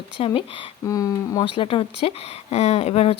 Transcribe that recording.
হচ্ছে আমি মশলাটা হচ্ছে এবার হচ্ছে।